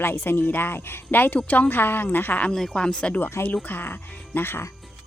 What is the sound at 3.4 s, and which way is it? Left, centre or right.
Speech, left.